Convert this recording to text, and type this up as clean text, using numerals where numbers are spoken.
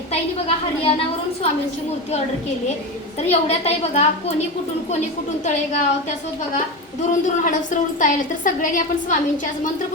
ताईने बघा हरियाणावरून स्वामींची मूर्ती ऑर्डर केली आहे. तर एवढ्या ताई बघा कोणी कुठून कोणी कुठून, तळेगाव, त्यासोबत बघा दुरून दुरून हडपसरवरून ताई आल्या. तर सगळ्यांनी आपण स्वामींची आज मंत्र.